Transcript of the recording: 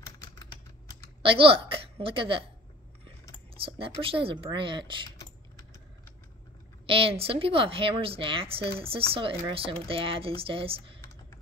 Like, look. Look at that. So that person has a branch. And some people have hammers and axes. It's just so interesting what they add these days.